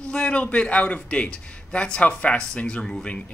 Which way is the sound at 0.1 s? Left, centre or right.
Left.